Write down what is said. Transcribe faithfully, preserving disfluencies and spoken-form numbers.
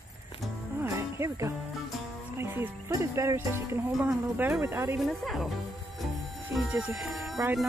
All right, here we go. Spicy's foot is better so she can hold on a little better without even a saddle. She's just riding.